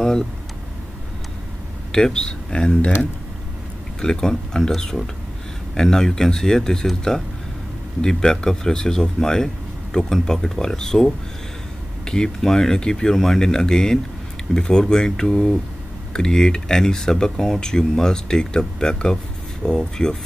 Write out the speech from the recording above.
Tips and then click on understood. And now you can see here this is the backup phrases of my TokenPocket wallet. So keep your mind in again, before going to create any sub account, you must take the backup of your